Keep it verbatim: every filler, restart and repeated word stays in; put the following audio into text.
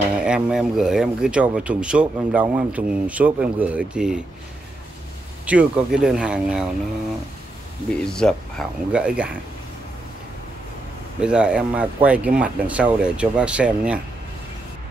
Em em gửi em cứ cho vào thùng xốp em đóng, em thùng xốp em gửi thì chưa có cái đơn hàng nào nó bị dập hỏng gãy cả. Bây giờ em quay cái mặt đằng sau để cho bác xem nha.